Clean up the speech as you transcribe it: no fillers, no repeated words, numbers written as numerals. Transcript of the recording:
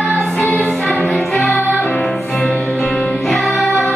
世上的救，是。